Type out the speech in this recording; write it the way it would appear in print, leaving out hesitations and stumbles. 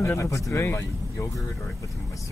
I put them in my yogurt or I put them in my